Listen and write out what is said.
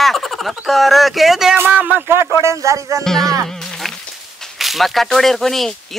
मक्कार खेतेमा मक्का टोडेन जारी जना। मक्का टोडेर कोनी, ई